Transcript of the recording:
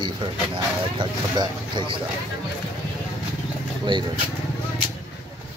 For now. I come back and take stuff later.